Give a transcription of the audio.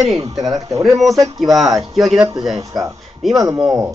るユニットがなくて、俺もさっきは引き分けだったじゃないですか。で、今のも、